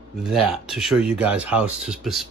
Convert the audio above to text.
That to show you guys how to